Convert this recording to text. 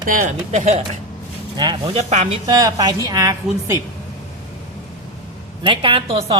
เตอร์มิเตอร์ นะผมจะปรับมิเตอร์ไปที่ R คูณ10 ในการตรวจสอบ